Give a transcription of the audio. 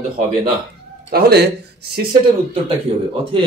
হবে না। তাহলে সি সেটের উত্তরটা কি হবে? অতএব।